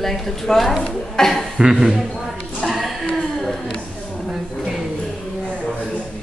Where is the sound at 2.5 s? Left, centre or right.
Centre.